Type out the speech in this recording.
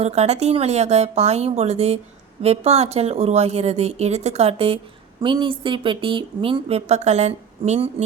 ஒரு கடத்தியின் வழியாக பாயும் பொழுது வெப்ப ஆற்றல் உருவாகிறது. எடுத்துக்காட்டு மின் இஸ்திரி பெட்டி, மின் வெப்பக்கலன், மின்.